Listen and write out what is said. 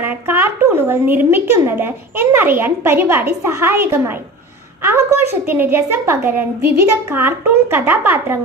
കാർട്ടൂണുകൾ നിർമ്മിക്കുന്നത് എന്നറിയാൻ പരിപാടി സഹായകമായി. ആഘോഷത്തിന് രസം പകരാൻ വിവിധ കാർട്ടൂൺ കഥാപാത്രങ്ങൾ.